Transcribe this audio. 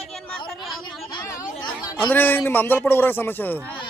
ಅಂದ್ರೆ ಇದು ನಿಮ್ಮ ಅಮ್ದಲ್ಪಡ ಊರಾಗ ಸಮಸ್ಯೆ ಅದು.